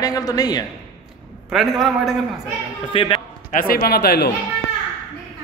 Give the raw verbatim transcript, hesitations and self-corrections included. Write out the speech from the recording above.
Angle तो नहीं है। Front camera wide angle कहाँ से आएगा? तो फिर ऐसे ही बनाता है लोग।